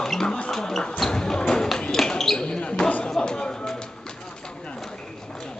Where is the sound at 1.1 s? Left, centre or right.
Centre.